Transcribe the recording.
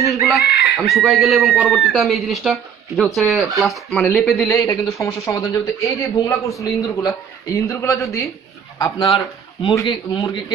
জিনিসগুলা আমি শুকাই গেলে এবং পরবর্তীতে আমি এই জিনিসটা যে হচ্ছে প্লাস মানে লেপে দিলে এটা কিন্তু সমস্যার সমাধান যাবে। তো এই যে ভুংলা করছিল ইঁদুরগুলা, এই ইঁদুরগুলা যদি আপনার মুরগিকে